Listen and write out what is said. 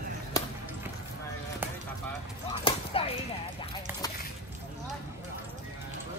Đây nè, chạy.